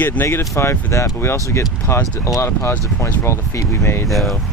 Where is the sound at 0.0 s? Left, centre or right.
Left.